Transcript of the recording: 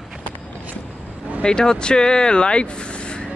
এইটা হচ্ছে লাইফ।